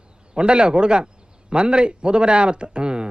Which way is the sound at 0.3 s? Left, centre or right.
Right.